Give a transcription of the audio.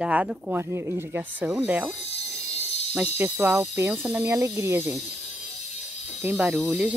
Cuidado com a irrigação dela. Mas, pessoal, pensa na minha alegria, gente. Tem barulho,